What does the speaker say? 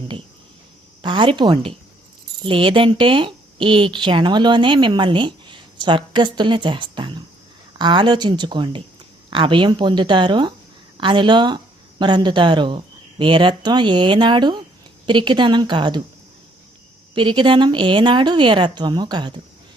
పారిపోండి. లేదంటే ఈ క్షణంలోనే మిమ్మల్ని స్వర్గస్థుల్ని చేస్తాను. ఆలోచించుకోండి. అభయం పొందుతారో అనిలో మరందుతారో. వీరత్వం ఏనాడు పిరికిదనం కాదు. పిరికిదనం ఏనాడు వీరత్వము కాదు.